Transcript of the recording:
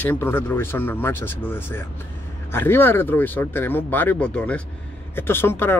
Siempre un retrovisor normal si así lo desea. Arriba del retrovisor tenemos varios botones. Estos son para